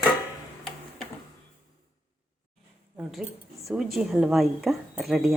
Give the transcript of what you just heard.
ನೋಡಿರಿ, ಸೂಜಿ ಹಲ್ವಾ ಈಗ ರೆಡಿ.